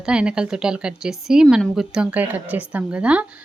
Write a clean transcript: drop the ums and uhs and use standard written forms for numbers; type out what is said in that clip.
వెనకాల తుటాలు కట్ చేసి మనం గుత్తి వంకాయ కట్ చేస్తాం కదా.